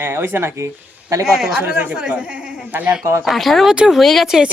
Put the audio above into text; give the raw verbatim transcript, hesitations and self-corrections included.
হ্যাঁ, হইছে নাকি? তাহলে কত বছর হয়েছে হিসেব কর। তাহলে আর কত? আঠারো বছর হয়ে গেছে।